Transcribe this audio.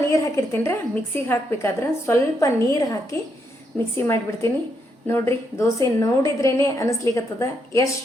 ನೀರು ಹಾಕಿರ್ತೀನಿ ರೀ. ಮಿಕ್ಸಿಗೆ ಹಾಕ್ಬೇಕಾದ್ರೆ ಸ್ವಲ್ಪ ನೀರು ಹಾಕಿ ಮಿಕ್ಸಿ ಮಾಡಿಬಿಡ್ತೀನಿ. ನೋಡ್ರಿ, ದೋಸೆ ನೋಡಿದ್ರೇನೆ ಅನಿಸ್ಲಿಕತ್ತದ. ಎಷ್ಟು.